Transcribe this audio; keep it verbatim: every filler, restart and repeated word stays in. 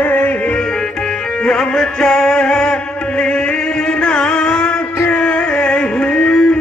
यम चाह लीना।